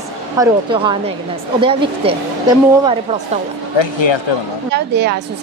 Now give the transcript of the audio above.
Har råd til å ha en egen hest. Og det er viktig. Det må være plass til alle. Jeg er helt enig med deg. Det er jo det jeg syns.